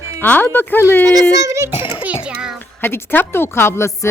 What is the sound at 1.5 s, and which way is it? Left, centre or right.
Speech, right.